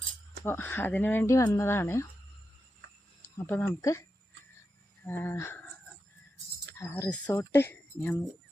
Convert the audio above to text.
അപ്പോൾ അതിനു വേണ്ടി വന്നതാണ്. അപ്പോൾ നമുക്ക് റിസോർട്ട് ഞാൻ